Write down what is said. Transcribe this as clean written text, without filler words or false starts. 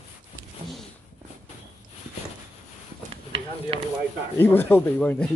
He'll be handy on the way back. He will be, won't he?